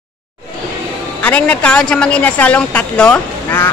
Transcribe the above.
Aring nagkaon sa Mang Inasalong tatlo na.